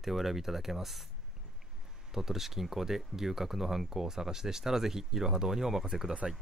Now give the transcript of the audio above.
てお選びいただけます。鳥取市近郊で牛角のハンコをお探しでしたら、ぜひいろは堂にお任せください。